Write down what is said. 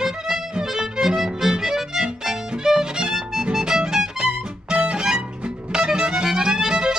(no speech)